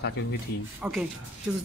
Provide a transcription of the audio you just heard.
它就会停。 OK，就是。